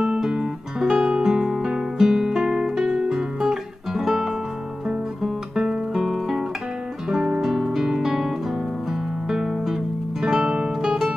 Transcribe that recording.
(no speech)